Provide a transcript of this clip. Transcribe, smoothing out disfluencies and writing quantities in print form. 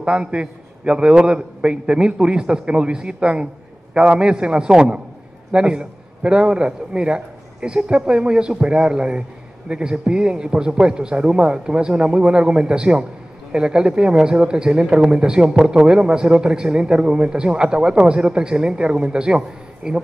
Importante de alrededor de 20.000 turistas que nos visitan cada mes en la zona. Danilo, perdón un rato. Mira, esa etapa debemos ya superarla de que se piden, y por supuesto, Zaruma, tú me haces una muy buena argumentación. El alcalde Piña me va a hacer otra excelente argumentación, Portobelo me va a hacer otra excelente argumentación, Atahualpa me va a hacer otra excelente argumentación. Y no